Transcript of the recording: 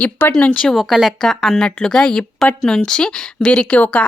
ఇప్పటి నుంచి ఒక లెక్క అన్నట్లుగా ఇప్పటి నుంచి వీరికి ఒక